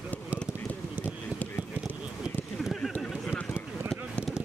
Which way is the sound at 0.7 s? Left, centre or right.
Left.